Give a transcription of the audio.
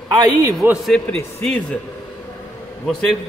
Aí você precisa, você